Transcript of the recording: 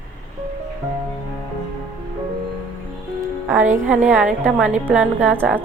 আর এখানে আরেকটা money plant গাছ।